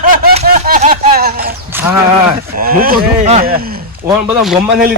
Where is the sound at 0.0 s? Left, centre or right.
Right.